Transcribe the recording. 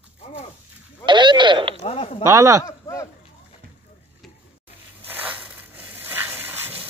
Alayım mı? Bağla.